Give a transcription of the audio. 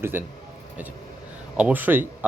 Design. এই যে অবশ্যই।